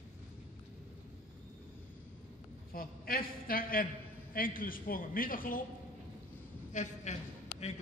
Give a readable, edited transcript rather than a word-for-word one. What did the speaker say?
Van F naar N, enkele sprongen middengalop. F, N, enkele.